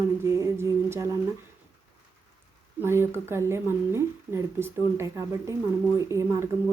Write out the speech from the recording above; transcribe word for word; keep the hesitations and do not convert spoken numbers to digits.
మనం జీ జీవించాలన్నా మన యొక్క కళ్ళే మనల్ని నడిపిస్తూ ఉంటాయి. కాబట్టి మనము ఏ మార్గం.